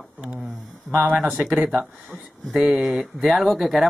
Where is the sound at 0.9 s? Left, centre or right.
Right.